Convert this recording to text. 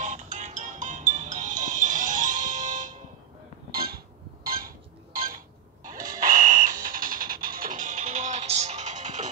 What?